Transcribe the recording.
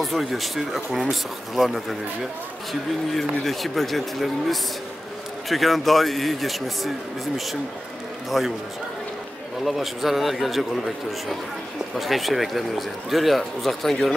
Zor geçti ekonomik sıkıntılar nedeniyle. 2020'deki beklentilerimiz Türkiye'nin daha iyi geçmesi bizim için daha iyi olacak. Vallahi başımıza neler gelecek onu bekliyoruz şu anda. Başka hiçbir şey beklemiyoruz yani. Diyor ya uzaktan görünen.